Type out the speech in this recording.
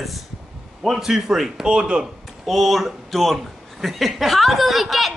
1, 2, 3. All done. All done. How does he get